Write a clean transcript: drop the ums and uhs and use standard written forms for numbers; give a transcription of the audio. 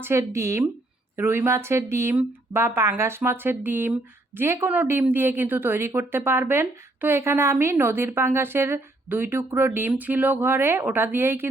মাছের ডিম, রুই মাছের ডিম বা পাঙ্গাস মাছের ডিম, যে কোনো ডিম দিয়ে কিন্তু তৈরি করতে পারবেন। তো এখানে আমি নদীর পাঙ্গাসের 2 টুকরো ডিম ছিল ঘরে, ওটা দিয়েই।